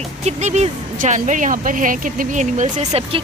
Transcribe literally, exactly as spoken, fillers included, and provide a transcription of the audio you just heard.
कितने भी जानवर यहाँ पर हैं, कितने भी एनिमल्स हैं, सबके।